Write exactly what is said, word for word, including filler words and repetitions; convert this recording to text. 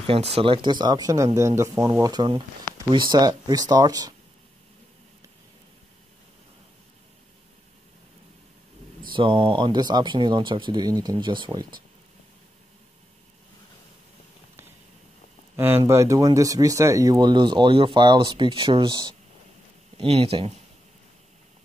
You can select this option and then the phone will turn reset, restart. So on this option you don't have to do anything, just wait. And by doing this reset, you will lose all your files, pictures, anything.